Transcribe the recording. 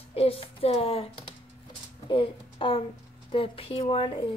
It's the P1.